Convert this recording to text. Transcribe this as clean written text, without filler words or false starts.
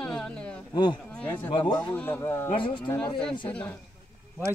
Oh, babu.